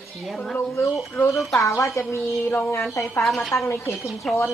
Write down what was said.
คุณลุงรู้หรือเปล่าว่าจะมีโรงงานไฟฟ้ามาตั้งในเขตชุมชน?